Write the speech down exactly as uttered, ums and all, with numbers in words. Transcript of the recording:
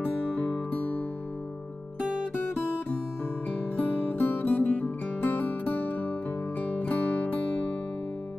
(no speech)